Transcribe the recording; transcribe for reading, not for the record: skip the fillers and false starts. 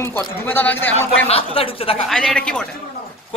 জুমে দাদা কিন্তু এমন করে হাত কোথায় ঢুকছে দেখা। এটা কি বটে?